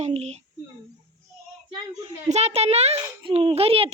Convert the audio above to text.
आणली. जाताना घरी येताना.